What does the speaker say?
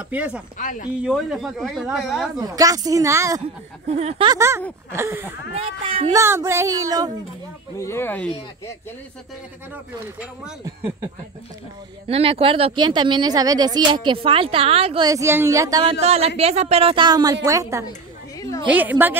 Pieza. Y hoy le falta un pedazo. Casi nada. No, hombre, Gilo. Me llega Gilo. ¿Quién le hizo este canopio? ¿Le hicieron mal? No me acuerdo quién también esa vez decía, es que falta algo, decían, y ya estaban todas las piezas, pero estaban mal puestas. Sí, va que